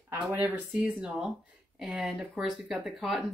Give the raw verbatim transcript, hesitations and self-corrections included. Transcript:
uh, whatever seasonal. And of course, we've got the cotton.